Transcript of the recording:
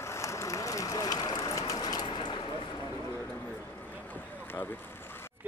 Abi.